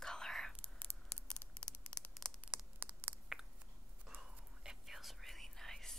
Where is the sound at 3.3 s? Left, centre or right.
Centre.